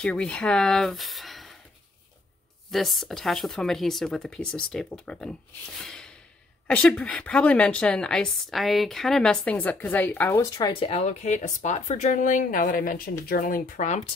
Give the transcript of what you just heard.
Here we have this attached with foam adhesive with a piece of stapled ribbon. I should probably mention, I kind of mess things up because I always try to allocate a spot for journaling. Now that I mentioned a journaling prompt.